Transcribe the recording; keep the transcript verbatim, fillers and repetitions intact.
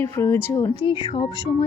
প্রয়োজন, যে সব সময়।